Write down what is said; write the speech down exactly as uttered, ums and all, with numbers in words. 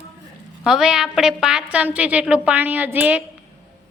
હવે આપણે પાંચ ચમચી જેટલું પાણી હજી એક.